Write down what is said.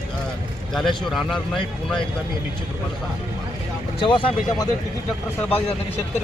झाल्याशिवाय राहणार नाही. पुन्हा एकदा मी हे निश्चित रूपाने सांगतो तुम्हाला. चव्हाण याच्यामध्ये किती ट्रॅक्टर सहभागी झाले आणि शेतकरी?